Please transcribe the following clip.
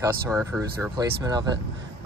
Customer approves the replacement of it.